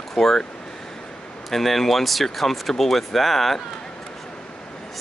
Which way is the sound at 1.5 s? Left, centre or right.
Centre.